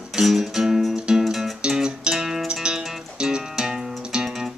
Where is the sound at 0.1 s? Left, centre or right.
Centre.